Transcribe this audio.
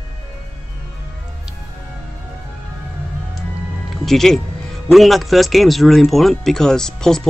GG. Winning that first game is really important because Pulse